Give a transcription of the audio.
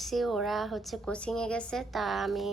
ওরা হচ্ছে কোচিংয়ে গেছে, তা আমি।